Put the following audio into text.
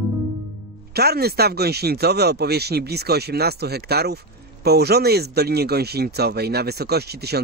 Czarny Staw Gąsienicowy o powierzchni blisko 18 hektarów położony jest w Dolinie Gąsienicowej na wysokości